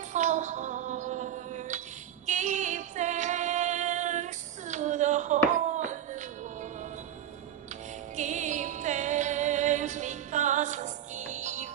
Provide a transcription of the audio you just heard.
Heart. Give thanks to the Holy One. Give thanks because He's given.